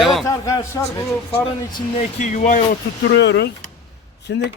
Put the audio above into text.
Evet arkadaşlar, bu farın içindeki yuvayı oturtturuyoruz. Şimdi.